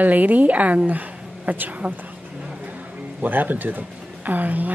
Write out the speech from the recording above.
A lady and a child. What happened to them?